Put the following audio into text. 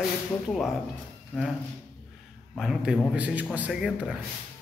Ir pro outro lado, né? Mas não tem, vamos ver se a gente consegue entrar.